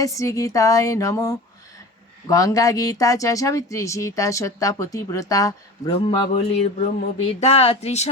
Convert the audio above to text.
শ্রীগীতায় নমঃ। গঙ্গা গীতা চ সাবিত্রী সীতা সত্যা পতিব্রতা ব্রহ্মাবলীর ব্রহ্মবিদ্যা।